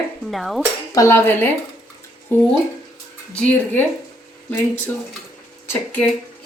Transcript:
No. Pulao ಎಲೆ, ಹೂವು, ಜೀರಿಗೆ, ಮೆಣಸು, ಚಕ್ಕೆ.